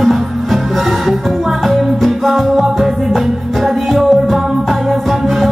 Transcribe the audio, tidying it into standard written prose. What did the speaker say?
Who a MP from who a president, that the old vampires from the.